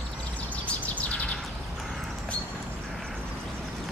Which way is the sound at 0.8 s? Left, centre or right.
Left.